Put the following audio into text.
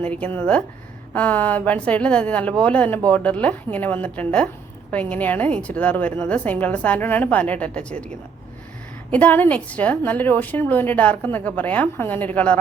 വന്നിരിക്കുന്നത്. വൺ സൈഡിൽ നല്ലപോലെ തന്നെ ബോർഡറിൽ ഇങ്ങനെ വന്നിട്ടുണ്ട്. അപ്പോൾ ഇങ്ങനെയാണ് ഈ ചുരിദാർ വരുന്നത്. സെയിം കളർ സാൻഡോണാണ് പാൻറ്റായിട്ട് അറ്റാച്ച് ചെയ്തിരിക്കുന്നത്. ഇതാണ് നെക്സ്റ്റ് നല്ലൊരു ഓഷ്യൻ ബ്ലൂവിന്റെ ഡാർക്ക് എന്നൊക്കെ പറയാം, അങ്ങനെ ഒരു കളറാണ്.